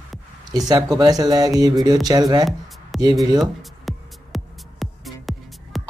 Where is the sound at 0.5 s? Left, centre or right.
Centre.